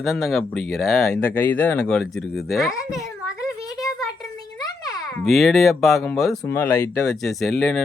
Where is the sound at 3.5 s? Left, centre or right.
Centre.